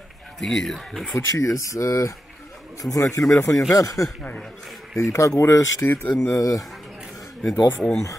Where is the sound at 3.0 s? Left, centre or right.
Left.